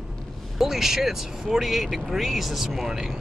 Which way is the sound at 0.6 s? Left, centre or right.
Centre.